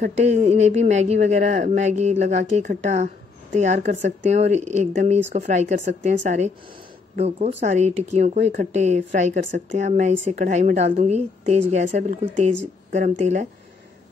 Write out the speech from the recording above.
इकट्ठे इन्हें भी मैगी वगैरह, मैगी लगा के इकट्ठा तैयार कर सकते हैं और एकदम ही इसको फ्राई कर सकते हैं। सारे डो को, सारी टिक्कियों को इकट्ठे फ्राई कर सकते हैं। अब मैं इसे कढ़ाई में डाल दूंगी। तेज़ गैस है, बिल्कुल तेज़ गरम तेल है।